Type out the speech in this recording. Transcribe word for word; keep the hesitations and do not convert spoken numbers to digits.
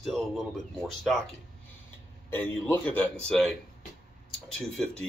Still a little bit more stocky. And you look at that and say, two fifty.